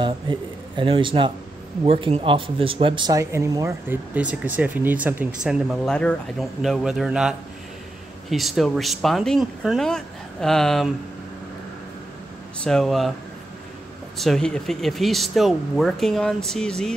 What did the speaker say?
I know he's not working off of his website anymore. They basically say if you need something, send him a letter. I don't know whether or not he's still responding or not. So if he's still working on CZ,